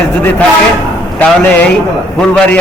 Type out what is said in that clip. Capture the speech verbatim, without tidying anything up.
যদি থাকে তাহলে এই ফুলবাড়িয়া।